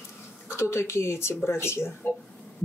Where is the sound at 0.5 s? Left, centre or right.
Left.